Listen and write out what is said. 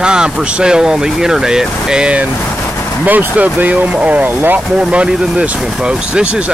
Time for sale on the internet, and most of them are a lot more money than this one, folks. This is